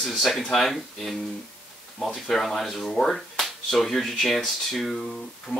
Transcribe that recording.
This is the second time in multiplayer online as a reward, so here's your chance to promote.